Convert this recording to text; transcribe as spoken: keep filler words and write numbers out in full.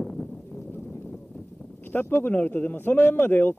北っぽくなると、でもその辺まで。